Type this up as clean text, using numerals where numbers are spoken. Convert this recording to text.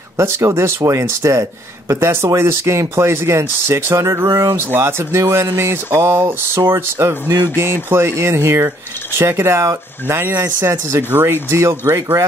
Let's go this way instead. But that's the way this game plays. Again, 600 rooms, lots of new enemies, all sorts of new gameplay in here. Check it out. 99 cents is a great deal. Great graphics.